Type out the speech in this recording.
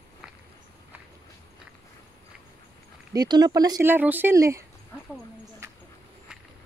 Dito na pala sila Rosel eh. Ako, nandiyan ako.